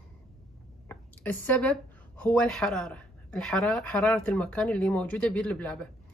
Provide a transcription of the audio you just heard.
السبب هو الحرارة، حرارة المكان اللي موجودة به اللبلابة.